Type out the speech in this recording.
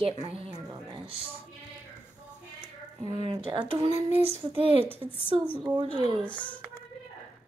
Get my hands on this. And I don't want to mess with it. It's so gorgeous.